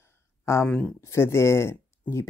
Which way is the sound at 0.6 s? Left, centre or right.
Centre.